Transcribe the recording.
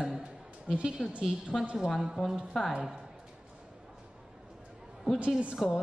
Difficulty 21.5. Routine score.